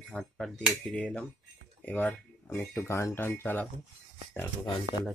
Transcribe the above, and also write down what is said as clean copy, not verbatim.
ঝাঁট ফাট দিয়ে ফিরে এলাম। এবার আমি একটু গান টান চালাবো। দেখো গান চালাচ্ছি।